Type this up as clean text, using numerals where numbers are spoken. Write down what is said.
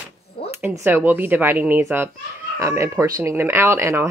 And so we'll be dividing these up and portioning them out, and I'll